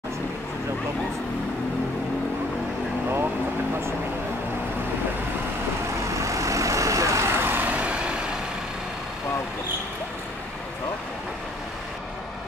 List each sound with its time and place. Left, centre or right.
6.1 s vehicle: right
7.2 s vehicle: right
7.7 s vehicle: centre